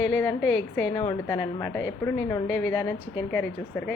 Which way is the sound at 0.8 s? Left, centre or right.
Centre.